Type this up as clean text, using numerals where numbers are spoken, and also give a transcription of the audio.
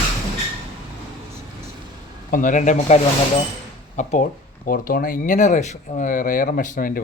1 2.75 വന്നല്ലോ. അപ്പോൾ ഓർത്തോണം, ഇങ്ങനെ റെയർ മെഷർമെൻറ്റ്.